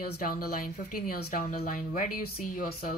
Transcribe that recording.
Years down the line, 15 years down the line, where do you see yourself?